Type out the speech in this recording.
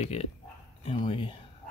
Take it and we